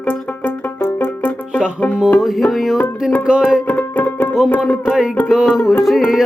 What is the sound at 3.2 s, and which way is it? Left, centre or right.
Music, centre.